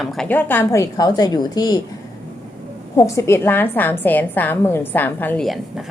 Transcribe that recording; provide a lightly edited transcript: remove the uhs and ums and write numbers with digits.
ค่ะ ยอดการผลิตเขาจะอยู่ที่ 61,333,000 เหรียญนะคะ